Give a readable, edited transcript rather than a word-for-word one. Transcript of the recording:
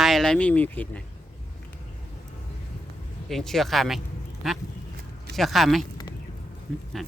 อะไรไม่มีผิดนะ เองเชื่อข้าไหมฮะ เชื่อข้าไหม นั่น